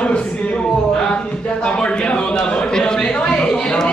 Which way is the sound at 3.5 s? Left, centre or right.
Centre.